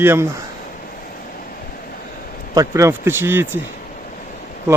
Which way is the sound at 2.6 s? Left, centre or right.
Centre.